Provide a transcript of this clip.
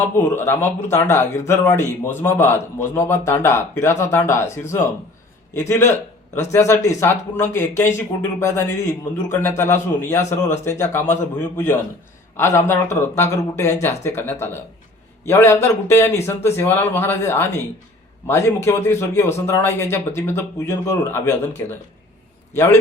रामापूर, रामापूर तांडा, गिरधरवाडी, मोजमाबाद, मोजमाबाद तांडा, पिराचा तांडा, सिरसम येथील रस्त्यासाठी 7.81 कोटी रुपयाचा निधी मंजूर करण्यात आला असून या सर्व रस्त्यांच्या कामाचं भूमिपूजन आज आमदार डॉक्टर रत्नाकर गुट्टे यांच्या हस्ते करण्यात आलं. यावेळी आमदार गुट्टे यांनी संत सेवालाल महाराज आणि माजी मुख्यमंत्री स्वर्गीय वसंतराव नाईक यांच्या प्रतिमेचं पूजन करून अभिवादन केलं. यावेळी.